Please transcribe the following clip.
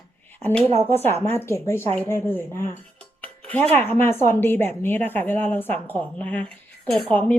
อันนี้เราก็สามารถเก็บไว้ใช้ได้เลยนะคะ เนี่ยค่ะ Amazon ดีแบบนี้นะคะเวลาเราสั่งของนะคะเกิดของมี